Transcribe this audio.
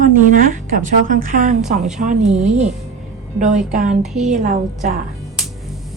นี้นะกับช่อข้างๆสองช่อนี้ โดยการที่เราจะ